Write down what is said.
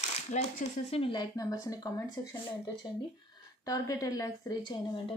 Like చేసేసి మీ like నెంబర్స్ని comment సెక్షన్లో enter చేయండి. Targeted likes reach అయిన వెంటనే.